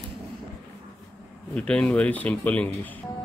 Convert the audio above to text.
Written in very simple English.